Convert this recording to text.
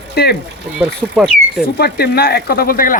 টেম। একবার সুপার টেম। সুপার টেম না, এক কথা বলতে গেলে।